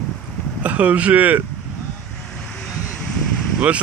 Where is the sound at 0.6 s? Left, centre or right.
Centre.